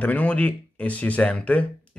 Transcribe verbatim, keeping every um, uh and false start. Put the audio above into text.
Minuti e si sente.